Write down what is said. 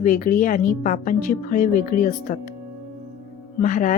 वेगळी आणि पापांची फळे वेगळी असतात. महाराज.